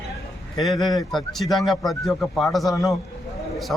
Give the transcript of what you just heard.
ఏదైతే ఖచ్చితంగా ప్రతి ఒక్క పాఠశాలను.